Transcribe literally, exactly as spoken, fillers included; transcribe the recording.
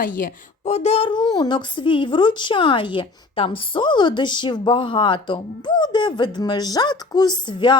Подарунок свій вручає. Там солодощів багато, буде ведмежатку свято.